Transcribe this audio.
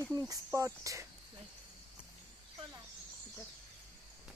Picnic spot.